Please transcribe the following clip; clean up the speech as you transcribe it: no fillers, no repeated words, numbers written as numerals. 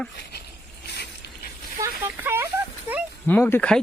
काका खायत असतंय. मग ते खाय.